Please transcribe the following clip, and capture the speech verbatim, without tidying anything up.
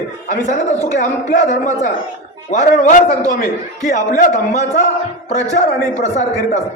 आम्ही सांगत असतो की आपल्या धर्माचा वारंवार सांगतो आम्ही की आपल्या धर्माचा प्रचार आणि प्रसार करीत असतो.